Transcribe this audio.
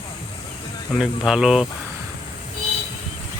অনেক ভালো।